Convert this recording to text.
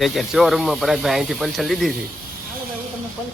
અત્યારે શોરૂમમાં પરાગભાઈ અહીંથી પલ્સર લીધી હતી. હાલો ભાઈ, હું તમને.